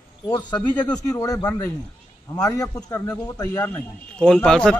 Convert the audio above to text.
और सभी जगह उसकी रोडें बन रही हैं, हमारे यहाँ कुछ करने को वो तैयार नहीं है। कौन पार्षद?